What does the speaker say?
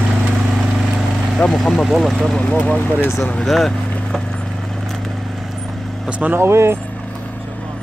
يا محمد والله شر، الله أكبر يا زلمة. لا بس ما قوي.